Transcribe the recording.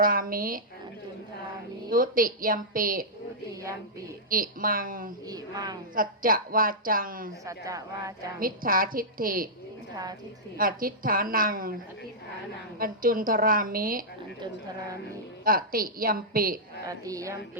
รามิ อันจุนทรามิ ทุติยัมปิ ทุติยัมปิ อิมัง อิมัง สัจจวาจัง สัจจวาจัง มิจฉาทิฏฐิ มิจฉาทิฏฐิ อธิฏฐานัง อธิฐานัง ปัญจุนทรามิ อันจุนทรามิ ตติยัมปิ ตติยัมป